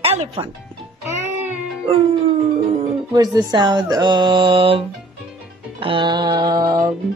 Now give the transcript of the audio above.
Elephant. Ooh, where's the sound of